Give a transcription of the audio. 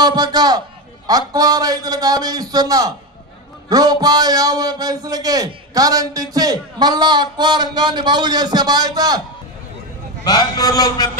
పక్క అక్వా రైతులకు హామీ ఇస్తున్నా, రూపాయి 50 పైసలకి కరెంట్ ఇచ్చి మళ్ళా అక్వా రంగాన్ని బాగు చేసే బాధ్యత. బెంగళూరులో పెద్ద.